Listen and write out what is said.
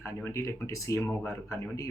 కానివ్వండి, లేకుంటే సీఎంఓ గారు కానివ్వండి.